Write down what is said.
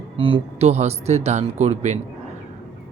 মুক্ত হস্তে দান করবেন।